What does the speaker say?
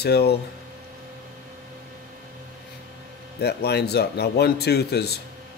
Until that lines up. Now one tooth is